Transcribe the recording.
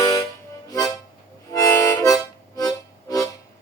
(no speech)